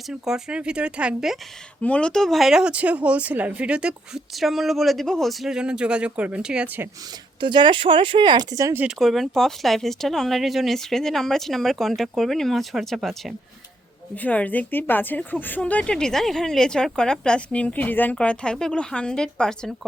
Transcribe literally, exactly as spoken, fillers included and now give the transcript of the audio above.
কটনের ভিতরে থাকবে। মূলত ভাইরা হচ্ছে হোলসেলার, ভিডিওতে খুচরা মূল্য বলে দিব, হোলসেলের জন্য যোগাযোগ করবেন, ঠিক আছে? তো যারা সরাসরি আসতে চান ভিজিট করবেন পপস লাইফস্টাইল। অনলাইনের জন্য স্ক্রিনে নাম্বার আছে, নাম্বার কন্ট্যাক্ট করবেন, ইমো হোয়াটসঅ্যাপ আছে। ভিউয়ার্স দেখতেই পাচ্ছেন খুব সুন্দর একটা ডিজাইন, এখানে লেস ওয়ার্ক করা প্লাস নিমকি ডিজাইন করা থাকবে। এগুলো হান্ড্রেড পার্সেন্ট।